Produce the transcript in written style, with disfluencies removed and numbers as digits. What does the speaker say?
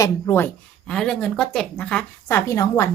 มรวยนะเรื่องเงินก็เจ็บนะคะสำหรับพี่น้องวัน